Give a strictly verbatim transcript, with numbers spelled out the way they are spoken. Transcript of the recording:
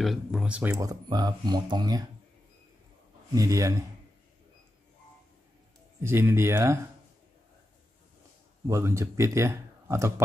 Berfungsi sebagai pemotongnya. Ini dia nih. Di sini dia buat menjepit ya, atau.